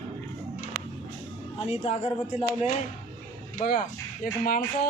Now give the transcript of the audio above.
आणि इथं अगरबत्ती लावले बघा. एक माणसा.